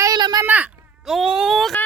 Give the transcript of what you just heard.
ละนั่นน่ะ โอ้